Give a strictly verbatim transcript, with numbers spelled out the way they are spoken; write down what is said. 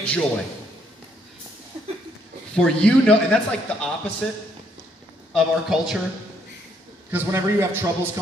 Joy. For you know, and that's like the opposite of our culture, because whenever you have troubles come